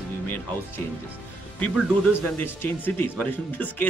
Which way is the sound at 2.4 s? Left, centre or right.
Left.